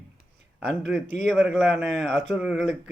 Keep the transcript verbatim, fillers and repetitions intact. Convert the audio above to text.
அன்று தீயவர்களான அசுரர்களுக்கு.